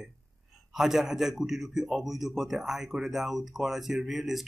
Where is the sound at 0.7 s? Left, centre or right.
Centre.